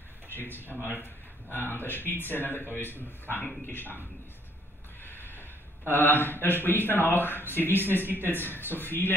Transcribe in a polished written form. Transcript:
Schätze ich einmal, an der Spitze einer der größten Banken gestanden ist. Er spricht dann auch, Sie wissen, es gibt jetzt so viele